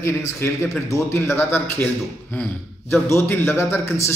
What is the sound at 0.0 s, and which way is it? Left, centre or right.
Speech, left.